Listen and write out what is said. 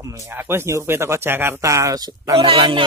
Aku wis nyurvei teko Jakarta, Tangerang.